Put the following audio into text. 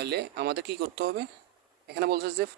তাহলে আমাদের কি করতে হবে? এখানে বলছে যে